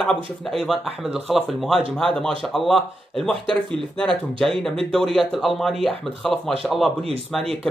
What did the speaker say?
وشفنا أيضا أحمد الخلف المهاجم هذا ما شاء الله المحترف، اللي اثنيناتهم جايين من الدوريات الألمانية. أحمد خلف ما شاء الله بنيه جسمانيه.